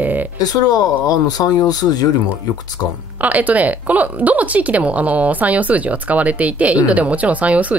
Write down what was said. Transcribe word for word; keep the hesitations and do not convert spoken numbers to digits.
え、それは、あの、算用数字よりもよく使うの？あ、えっとね、この、どの地域でも、あの、算用数字は使われていて、インドでももちろん算用数